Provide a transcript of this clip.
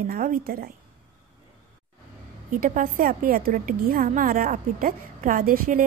සේනාව විතරයි. ඊට පස්සේ අපි ඇතුළට ගියාම අර අපිට ප්‍රාදේශීය.